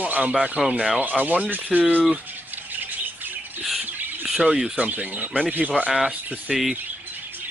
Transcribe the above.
I'm back home now. I wanted to show you something. Many people asked to see